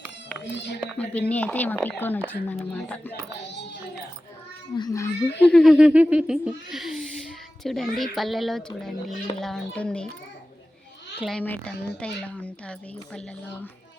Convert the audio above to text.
మా పిన్ని అయితే మా పిక్కొని వచ్చిందన్నమాట. బాబు చూడండి, పల్లెలో చూడండి ఇలా ఉంటుంది క్లైమేట్ అంతా ఇలా ఉంటుంది పల్లెలో.